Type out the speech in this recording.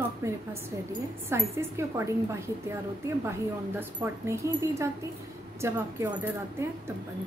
Frock मेरे पास ready है। Sizes के अकॉर्डिंग बाही तैयार होती है, बाही on the spot नहीं दी जाती, जब आपके ऑर्डर आते हैं तब बन।